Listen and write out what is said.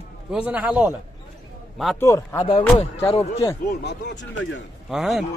O'zini haloli. Motor, ходовой, коробка. Zo'r, motor ochilmagan. Aha.